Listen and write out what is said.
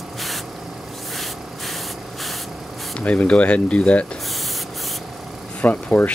I even go ahead and do that front portion.